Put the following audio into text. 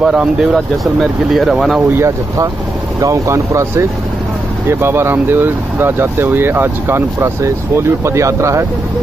बाबा रामदेवरा जैसलमेर के लिए रवाना हुई है जत्था गांव कानपुरा से। ये बाबा रामदेवरा जाते हुए आज कानपुरा से 16वीं पद यात्रा है।